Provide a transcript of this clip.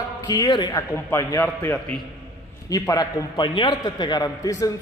Quiere acompañarte a ti. Y para acompañarte te garantiza.